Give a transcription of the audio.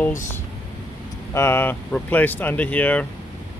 Replaced under here.